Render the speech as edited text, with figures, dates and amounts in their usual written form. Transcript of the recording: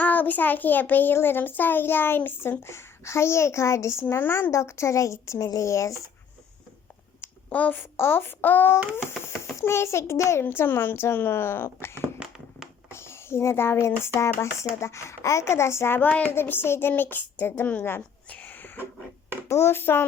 Aa, bu şarkıya bayılırım. Söyler misin? Hayır kardeşim, hemen doktora gitmeliyiz. Of of of. Neyse giderim, tamam canım. Yine davranışlar başladı. Arkadaşlar, bu arada bir şey demek istedim de. Bu son.